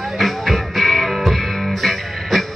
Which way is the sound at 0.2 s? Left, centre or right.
Centre.